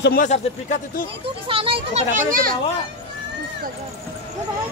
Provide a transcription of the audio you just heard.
Semua sertifikat itu. Itu di sana itu Kenapa makanya. Dibawa? Astaga.